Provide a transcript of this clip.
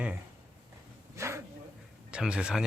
참새 사냥.